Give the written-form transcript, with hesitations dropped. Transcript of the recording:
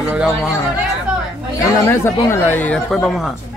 Lo vamos a... En la mesa pónganla y después vamos a...